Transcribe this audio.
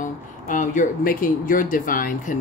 You're making your divine connection.